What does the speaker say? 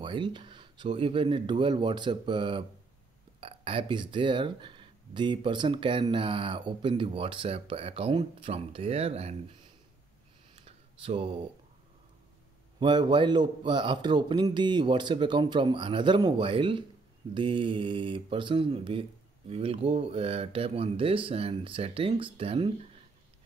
Mobile. So if any dual WhatsApp app is there, the person can open the WhatsApp account from there. And so while after opening the WhatsApp account from another mobile, the person we will go tap on this and settings, then